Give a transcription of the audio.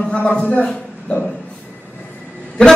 Khamar saja tidak boleh. Kenapa?